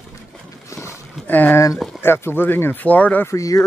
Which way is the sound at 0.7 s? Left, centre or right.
Left.